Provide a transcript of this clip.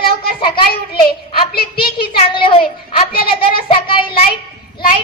लवकर सकाळी उठले, आपले पीक ही चांगले होईल. आपल्याला दररोज सकाळी लाईट.